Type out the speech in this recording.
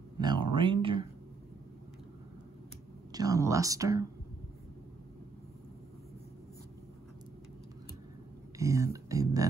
Now a Ranger. Jon Lester. And then